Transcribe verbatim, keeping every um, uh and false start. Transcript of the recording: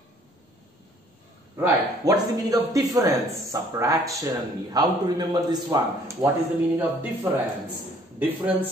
Right. What is the meaning of difference? Subtraction. You have to remember this one. What is the meaning of difference? Difference.